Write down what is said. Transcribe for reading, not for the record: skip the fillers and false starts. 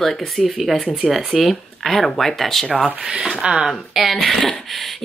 Look, see if you guys can see that. See? I had to wipe that shit off. And